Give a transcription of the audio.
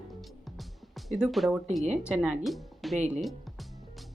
ಇದು ಕೂಡ ಒಟ್ಟಿಗೆ ಚೆನ್ನಾಗಿ ಬೇಯಲಿ.